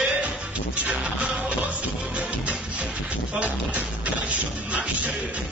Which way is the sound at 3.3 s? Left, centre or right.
Right.